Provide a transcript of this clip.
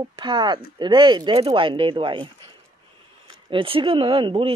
레드 와인, 레드 와인. 예, 지금은 물이.